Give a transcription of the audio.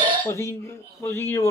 Xwezî.